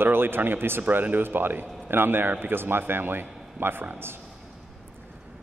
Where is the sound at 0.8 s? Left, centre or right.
Right.